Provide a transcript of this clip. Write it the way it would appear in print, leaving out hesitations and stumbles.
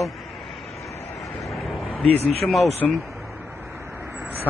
5 маусым.